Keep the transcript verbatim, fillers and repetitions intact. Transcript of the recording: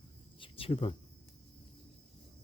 십칠 번.